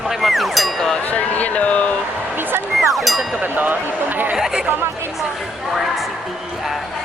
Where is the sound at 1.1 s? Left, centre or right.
Left.